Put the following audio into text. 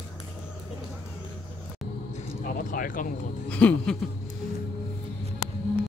아바타 알 까놓은 것 같아.